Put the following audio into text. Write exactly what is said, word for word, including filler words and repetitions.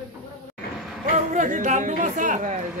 ওই উপরে কি দাম আছে?